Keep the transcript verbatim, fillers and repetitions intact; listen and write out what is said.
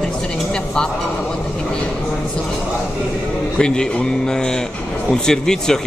Impressione che mi ha fatto una volta che mi, mi sono Quindi un, eh, un servizio che